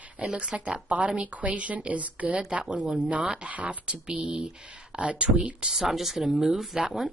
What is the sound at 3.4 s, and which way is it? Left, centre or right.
A woman's voice, right.